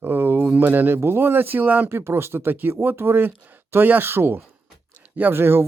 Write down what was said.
У мене не було на цій лампі, просто такі отвори. То я що? Я вже його.